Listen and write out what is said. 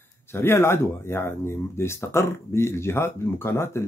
سريع العدوى يعني بده يستقر بالجهات بالمكانات.